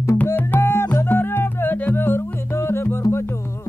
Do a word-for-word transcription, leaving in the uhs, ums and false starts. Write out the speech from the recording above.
Dore do dore de be orwi dore borko.